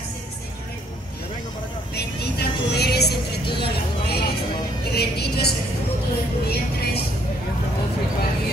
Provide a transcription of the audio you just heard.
El Señor es contigo. Bendita tú eres entre todas las mujeres, y bendito es el fruto de tu vientre, Jesús.